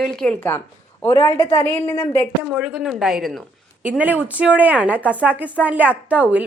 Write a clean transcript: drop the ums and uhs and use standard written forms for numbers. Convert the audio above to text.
കേൾക്കാം. ഒരാളുടെ തലയിൽ നിന്നും രക്തം ഒഴുകുന്നുണ്ടായിരുന്നു. ഇന്നലെ ഉച്ചയോടെയാണ് കസാക്കിസ്ഥാനിലെ അക്താവുവിൽ